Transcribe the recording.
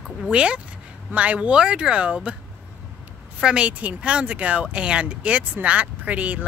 With my wardrobe from 18 pounds ago, and it's not pretty.